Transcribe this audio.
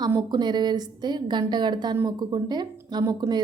ఆ మొక్కు నెరవేరిస్తే గంట కడతా అని మొక్కుకుంటే ఆ మొక్కు.